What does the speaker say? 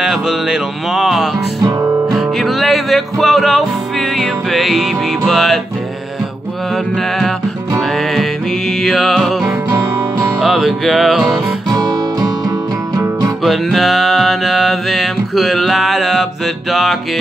Little marks. You'd lay there, quote, Ophelia, baby, but there were now plenty of other girls, but none of them could light up the darkest.